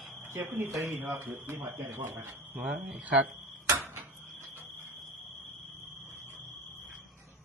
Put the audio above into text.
เชฟขึ้นนี่ใจดีนะว่าคือนี่หอดแก่ในห้องนะ ว้ายคัก